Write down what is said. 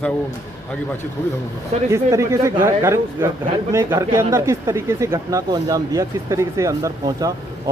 वो आगे बातचीत होगी हम लोग। किस तरीके से घर के अंदर किस तरीके से घटना को अंजाम दिया, किस तरीके से अंदर पहुंचा?